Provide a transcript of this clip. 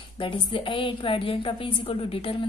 That is the A into adjoint of A is equal to determinant.